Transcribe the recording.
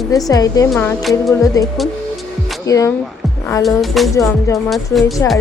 সাইডে মার্কেটগুলো দেখুন কিরম আলোতে জমজমাট রয়েছে। আর।